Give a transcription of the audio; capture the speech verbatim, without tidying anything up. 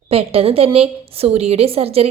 പെട്ടെന്ന് തന്നെ സൂര്യയുടെ സർജറി.